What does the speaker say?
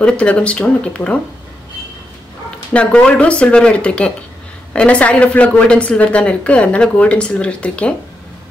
ஒரு திலகம் ஸ்டோன் வைக்க போகிறோம். நான் கோல்டும் சில்வரும் எடுத்திருக்கேன். ஏன்னா சாரியில் ஃபுல்லாக gold and silver தானே இருக்குது, அதனால gold and silver எடுத்திருக்கேன்.